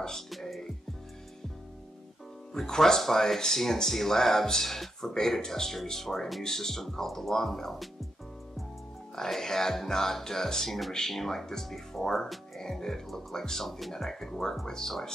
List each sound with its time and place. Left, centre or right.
0.3 s music: centre
2.5 s speech: centre
9.1 s speech: centre